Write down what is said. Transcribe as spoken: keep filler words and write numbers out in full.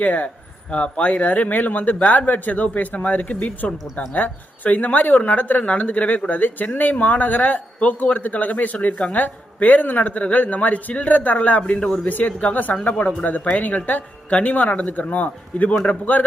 பாயிறாரு. மேலும் வந்து bad words ஏதோ பேசின மாதிரி இருக்கு, பீப் சவுண்ட் போட்டாங்க. ஸோ இந்த மாதிரி ஒரு நடத்துகிற நடந்துக்கிறவே கூடாது. சென்னை மாநகர போக்குவரத்து கழகமே சொல்லியிருக்காங்க, பேருந்து நடத்துறவர்கள் இந்த மாதிரி சில்லறை தரல அப்படின்ற ஒரு விஷயத்துக்காக சண்டை போடக்கூடாது, பயணிகள்கிட்ட கனிமா நடந்துக்கிறணும். இது போன்ற புகார்கள்.